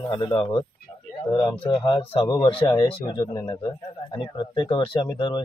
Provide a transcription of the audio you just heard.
आलेलो आहोत. तर आमचं हा सहावं वर्ष आहे शिवज्योत नेण्याचं आणि प्रत्येक वर्षी आम्ही दरवर्षी.